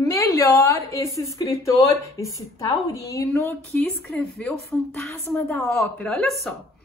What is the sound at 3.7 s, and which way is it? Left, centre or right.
Speech, left.